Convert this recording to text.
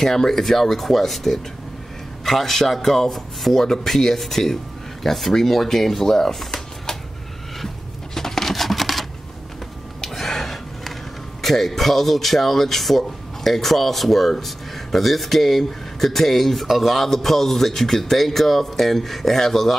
Camera if y'all request it. Hot Shot Golf for the PS2. Got 3 more games left. Okay, Puzzle Challenge and Crosswords. Now this game contains a lot of the puzzles that you can think of, and it has a lot.